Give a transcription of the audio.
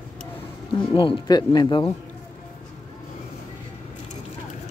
It won't fit me though.